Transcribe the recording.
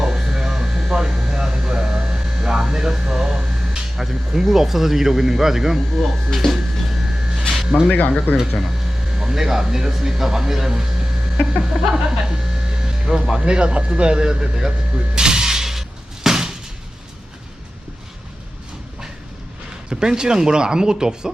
없으면 손발이 고생하는 거야. 왜 안 내렸어? 아, 지금 공구가 없어서 지금 이러고 있는 거야 지금? 공구가 없어서. 막내가 안 갖고 내렸잖아. 막내가 안 내렸으니까 막내 잘못이지. 그럼 막내가 다 뜯어야 되는데 내가 뜯고 있네. 저 벤치랑 뭐랑 아무것도 없어?